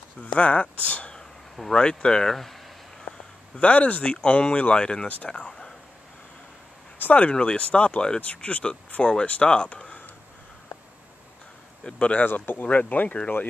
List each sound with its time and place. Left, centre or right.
0.3 s speech: left
1.1 s speech: centre
2.3 s speech: centre
3.1 s speech: left
7.0 s speech: left
7.2 s speech: left
11.8 s speech: left
12.3 s speech: left